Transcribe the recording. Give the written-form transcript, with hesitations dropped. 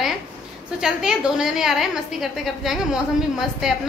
हैं। तो चलते हैं, दोनों जने आ रहे हैं, मस्ती करते करते जाएंगे। मौसम भी मस्त है अपना।